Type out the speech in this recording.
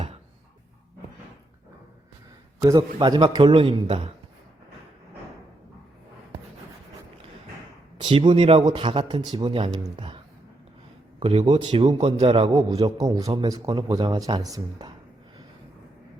그래서 마지막 결론입니다. 지분이라고 다 같은 지분이 아닙니다. 그리고 지분권자라고 무조건 우선 매수권을 보장하지 않습니다.